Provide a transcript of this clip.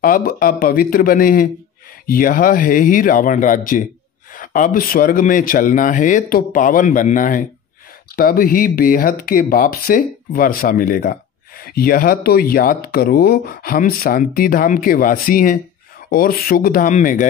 अब अपवित्र बने हैं। यह है ही रावण राज्य। अब स्वर्ग में चलना है तो पावन बनना है, तब ही बेहद के बाप से वर्षा मिलेगा। यह तो याद करो, हम शांति धाम के वासी हैं और सुख धाम में गए।